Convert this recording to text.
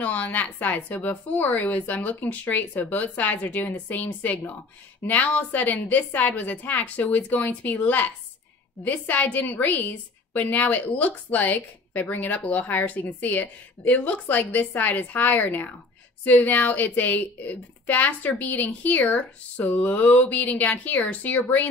On that side. So before it was, I'm looking straight, so both sides are doing the same signal. Now all of a sudden this side was attached, so it's going to be less. This side didn't raise, but now it looks like, if I bring it up a little higher so you can see it, it looks like this side is higher now. So now it's a faster beating here, slow beating down here. So your brain